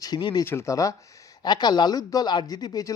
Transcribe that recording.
ছিনিয়ে নিয়েছিল তারা। একা লালুর দল আরজেডি পেয়েছিল।